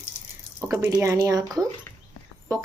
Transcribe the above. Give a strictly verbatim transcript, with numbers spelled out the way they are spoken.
ఒక బిర్యానీ ఆకు, ఒక.